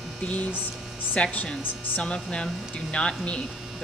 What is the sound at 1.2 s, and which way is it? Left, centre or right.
Speech, left.